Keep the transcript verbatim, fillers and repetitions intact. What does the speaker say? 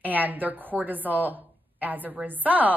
And their cortisol, as a result,